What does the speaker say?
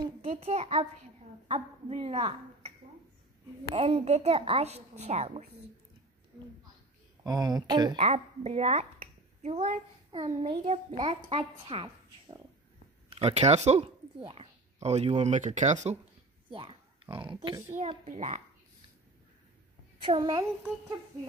This is a block. And this is a house. Oh, okay. And a block. You are made a block a castle. A castle? Yeah. Oh, you want to make a castle? Yeah. Oh, okay. This is a block. So remember the block.